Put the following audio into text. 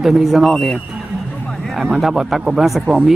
2019. Vai mandar botar cobrança com o Almir.